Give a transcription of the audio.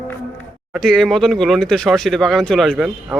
মাটির এই মদনগুলো নিতে সরাসরি বাগানে চলে আসবেন।